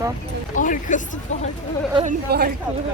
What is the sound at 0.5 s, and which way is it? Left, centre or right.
Speech, left.